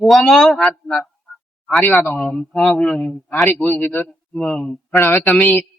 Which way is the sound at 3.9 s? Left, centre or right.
Centre.